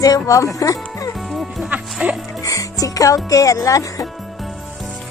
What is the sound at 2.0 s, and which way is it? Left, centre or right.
Speech, right.